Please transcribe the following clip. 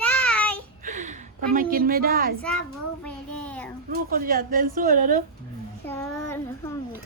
ได้ ทำไมกินไม่ได้ ซาบูไปแล้ว ลูกคนอยากเต้นสวยแล้วด้วย เชิญห้อง